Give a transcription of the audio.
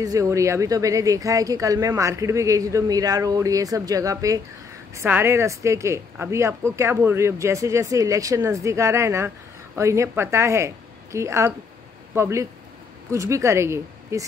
चीज़ें हो रही है। अभी तो मैंने देखा है कि कल मैं मार्केट भी गई थी तो मीरा रोड ये सब जगह पे सारे रास्ते के, अभी आपको क्या बोल रही हूँ, जैसे जैसे इलेक्शन नज़दीक आ रहा है ना और इन्हें पता है कि अब पब्लिक कुछ भी करेगी।